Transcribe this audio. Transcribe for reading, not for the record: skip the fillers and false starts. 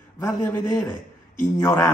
Valli a vedere, ignorante.